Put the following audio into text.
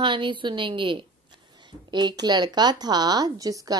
कहानी सुनेंगे। एक लड़का था जिसका